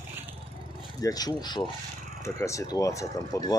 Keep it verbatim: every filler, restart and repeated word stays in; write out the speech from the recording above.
Я чув, що така ситуація там по два.